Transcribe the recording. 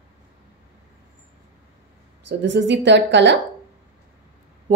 So this is the third color.